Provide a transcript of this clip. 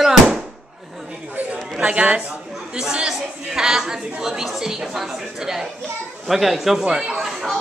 Hi guys, this is hat I will be sitting on today. Okay, go for it.